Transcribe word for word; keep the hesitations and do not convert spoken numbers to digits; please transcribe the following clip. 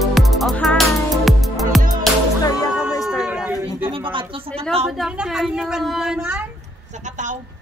Oh, hi! Istorya ka mo, istorya. Hello, good afternoon. Sa Kataw.